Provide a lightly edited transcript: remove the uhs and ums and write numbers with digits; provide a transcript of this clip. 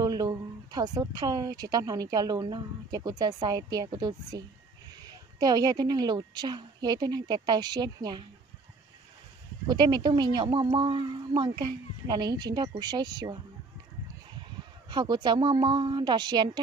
Lù thầu số thơ chỉ tao nói cho lù nó chỉ cụ chờ sai tiệt cụ tụt gì. Tiểu giờ tôi năng lù cho giờ tôi năng tệ tay xiên nhà. Cụ tên mình tôi mình nhỏ mò mò mong căng là lấy chính đó cụ say xùa. Họ cụ cháu mò mò đỏ xiên.